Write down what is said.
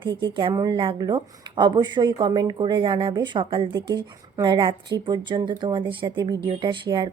থেকে কেমন লাগলো অবশ্যই কমেন্ট করে জানাবে। সকাল থেকে রাত্রি পর্যন্ত তোমাদের সাথে ভিডিওটা শেয়ার।